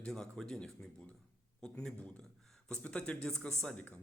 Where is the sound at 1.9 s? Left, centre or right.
Left.